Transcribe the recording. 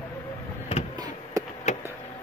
(no speech)